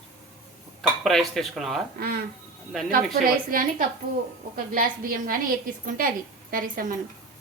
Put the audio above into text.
Cup rice తీసుకున్నావా? దాన్ని cup rice కానీ కప్పు ఒక గ్లాస్ బియ్యం కానీ ఏది తీసుకుంటే అది సరి సమానం.